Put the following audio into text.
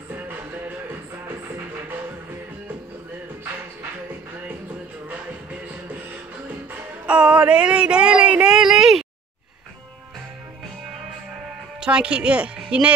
Oh, nearly, nearly, nearly. Try and keep your